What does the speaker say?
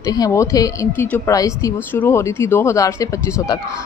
हैं वो थे। इनकी जो प्राइस थी वो शुरू हो रही थी 2000 से 2500 तक।